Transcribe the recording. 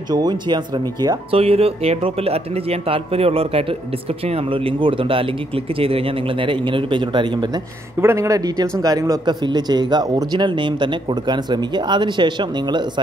Join ചെയ്യാൻ ശ്രമിക്കുക. So ഈ ഒരു എയർ ഡ്രോപ്പിൽ അറ്റൻഡ് ചെയ്യാൻ താല്പര്യമുള്ളവർക്കായിട്ട് ഡിസ്ക്രിപ്ഷനിൽ നമ്മൾ ലിങ്ക് കൊടുത്തിട്ടുണ്ട്. ആ ലിങ്ക് ക്ലിക്ക് ചെയ്ത് കഴിഞ്ഞാൽ നിങ്ങൾ നേരെ ഇങ്ങനെ ഒരു പേജിലോട്ടായിരിക്കും വരുന്നത്. ഇവിടെ നിങ്ങളുടെ ഡീറ്റെയിൽസും കാര്യങ്ങളും ഒക്കെ ഫില്ല് ചെയ്യുക. ഒറിജിനൽ നെയിം തന്നെ കൊടുക്കാൻ ശ്രമിക്കുക. അതിനുശേഷം നിങ്ങൾ